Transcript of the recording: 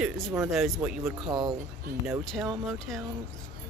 It was one of those what you would call no-tell motels.